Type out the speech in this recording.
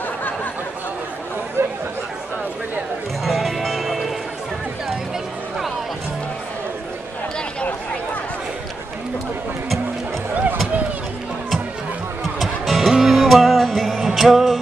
Ooh, I need your.